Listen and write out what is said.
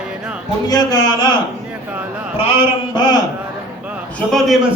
పుణ్యకాల ప్రారంభ శుభ.